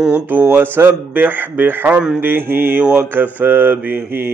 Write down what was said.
وسبح بحمده وكفى به.